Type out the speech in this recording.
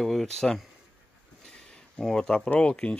Вот, а проволоки.